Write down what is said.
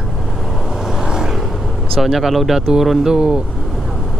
Soalnya kalau udah turun tuh.